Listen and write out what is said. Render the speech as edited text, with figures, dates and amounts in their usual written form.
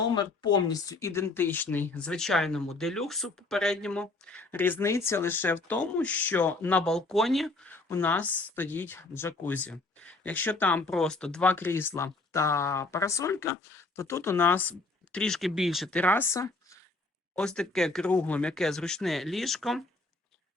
Номер повністю ідентичний звичайному делюксу попередньому. Різниця лише в тому, що на балконі у нас стоїть джакузі. Якщо там просто два крісла та парасолька, то тут у нас трішки більше тераса. Ось таке кругле, м'яке, зручне ліжко.